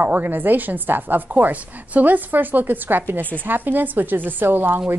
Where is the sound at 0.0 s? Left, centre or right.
Right.